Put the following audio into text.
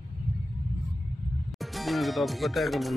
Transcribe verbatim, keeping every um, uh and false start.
जिवें कि तुहाकूं पता है कि।